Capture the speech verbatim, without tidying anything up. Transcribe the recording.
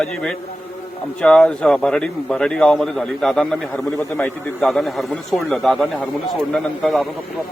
माझी भेट आमच्या ज- भराडी भराडी गावामध्ये झाली. दादांना मी हार्मोनीबद्दल माहिती दिली. दादाने हार्मोनी सोडलं. दादाने हार्मोनी सोडल्यानंतर दादाचा पूर्ण.